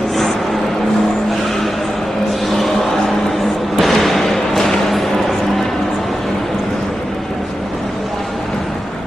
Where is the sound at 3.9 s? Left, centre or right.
Centre.